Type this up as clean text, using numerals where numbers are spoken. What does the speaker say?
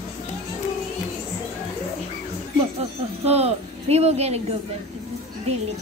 We were gonna go back to the village.